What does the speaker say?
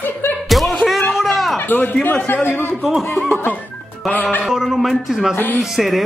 ¿Qué voy a hacer ahora? Lo metí demasiado, yo no sé cómo. Ahora no manches, se me hace el cerebro.